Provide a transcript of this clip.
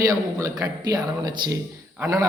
அவங்க உங்களை கட்டி அரவணைச்சு அண்ணனா.